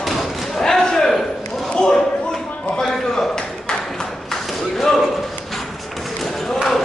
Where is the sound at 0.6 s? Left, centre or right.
Centre.